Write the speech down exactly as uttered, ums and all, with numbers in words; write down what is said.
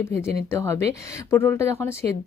ভেজে নিতে হবে। পটলটা যখন সেদ্ধ।